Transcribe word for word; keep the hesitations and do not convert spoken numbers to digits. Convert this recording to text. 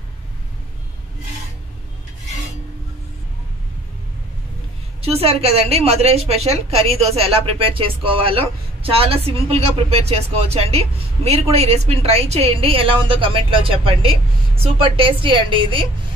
చూసారు కదండి Madurai special curry dosa ఎలా ప్రిపేర్ చేసుకోవాలో. చాలా సింపుల్గా ప్రిపేర్ చేసుకోవచ్చండి. మీరు కూడా ఈ రెసిపీని ట్రై చేయండి, ఎలా ఉందో కమెంట్లో చెప్పండి. సూపర్ టేస్టీ అండి ఇది.